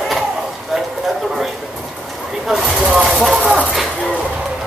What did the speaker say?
That's a reason. Because you.